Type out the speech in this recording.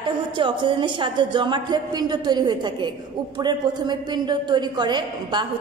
এটা হচ্ছে অক্সিজেনের সাহায্যে জমাট হয়ে পিণ্ড তৈরি হয়ে থাকে। উপরের প্রথমে পিণ্ড তৈরি করে বা।